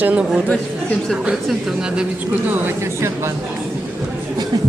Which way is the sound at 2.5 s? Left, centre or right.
Right.